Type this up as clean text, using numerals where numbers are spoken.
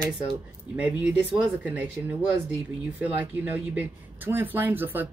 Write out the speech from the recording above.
So maybe this was a connection. It was deep, and you feel like, you know, you've been, twin flames will fuck.